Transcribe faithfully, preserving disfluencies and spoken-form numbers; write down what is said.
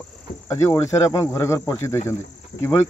ଆଜି ଓଡ଼ିଶାରେ ଆପଣ ଘରେ ଘରେ ପରିଚିତ ହେଇଛନ୍ତି, କିଭଳି?